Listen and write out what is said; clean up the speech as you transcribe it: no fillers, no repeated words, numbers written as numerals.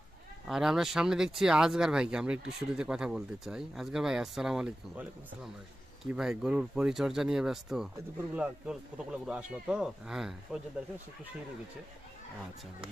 আর আমরা সামনে দেখছি আজগার ভাইকে, আমরা একটু শুরুতে কথা বলতে চাই। আজগার ভাই, আসসালামু আলাইকুম। ওয়ালাইকুম সালাম ভাই। কি ভাই, গরুর পরিচর্যা নিয়ে ব্যস্ত? এই তো গরুগুলা কতগুলো গরু আসলো তো, হ্যাঁ, ওই জন্য দেখছেন একটু সেরে গেছে। আচ্ছা।